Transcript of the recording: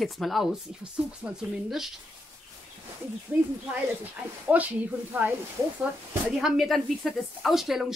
Jetzt mal aus. Ich versuche es mal zumindest. Dieses Riesenteil, es ist ein Oschi von Teil. Ich hoffe, weil die haben mir dann, wie gesagt, das Ausstellung.